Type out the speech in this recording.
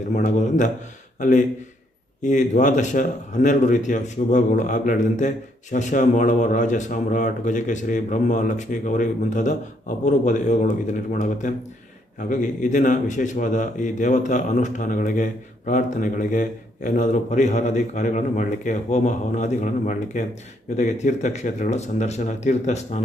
ನಿರ್ಮಾಣ ಆಗೋದ್ರಿಂದ ಅಲ್ಲಿ ಈ ದ್ವಾದಶ 12 ರೀತಿಯ ಶುಭಗಳು ಆಗಲೇ ಹೇಳಿದಂತೆ ಶಶ, ಮಾಳವ, ರಾಜ, ಸಾಮ್ರಾಟ್, ಗಜಕೇಸರಿ, ಬ್ರಹ್ಮ, ಲಕ್ಷ್ಮೀ, ಗೌರಿ ಮುಂತಾದ ಅಪರೂಪದ ಯೋಗಗಳು ಇದು ನಿರ್ಮಾಣ ಆಗುತ್ತೆ. ಹಾಗಾಗಿ ಈ ದಿನ ವಿಶೇಷವಾದ ಈ ದೇವತಾ ಅನುಷ್ಠಾನಗಳಿಗೆ, ಪ್ರಾರ್ಥನೆಗಳಿಗೆ, ಏನಾದರೂ ಪರಿಹಾರಾದಿ ಕಾರ್ಯಗಳನ್ನು ಮಾಡಲಿಕ್ಕೆ, ಹೋಮ ಹವನಾದಿಗಳನ್ನು ಮಾಡಲಿಕ್ಕೆ, ಜೊತೆಗೆ ತೀರ್ಥಕ್ಷೇತ್ರಗಳ ಸಂದರ್ಶನ, ತೀರ್ಥ ಸ್ನಾನ.